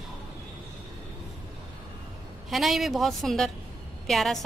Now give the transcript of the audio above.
है ना। ये भी बहुत सुंदर प्यारा सा।